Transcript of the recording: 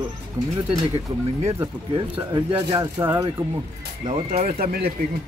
Conmigo tiene que comer mierda, porque él ya sabe cómo. La otra vez también le pegué un